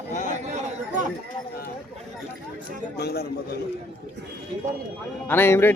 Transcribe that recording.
అన్న, ఏం రేట్?